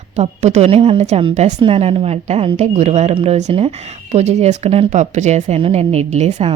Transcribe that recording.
పప్పుతోనే వాళ్ళని చంపేస్తున్నాను అనమాట. అంటే గురువారం రోజున పూజ చేసుకున్నాను, పప్పు చేశాను. నేను ఇడ్లీ.